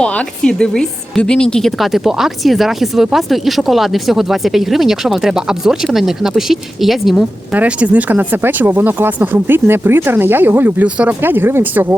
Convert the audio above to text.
По акції, дивись. Любименькі кіткати по акції з арахісовою пастою і шоколадний, всього 25 гривень. Якщо вам треба обзорчик на них, напишіть, і я зніму. Нарешті знижка на це печиво, воно класно хрумтить, не приторне, я його люблю. 45 гривень всього.